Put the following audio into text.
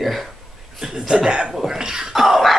To die for. Oh my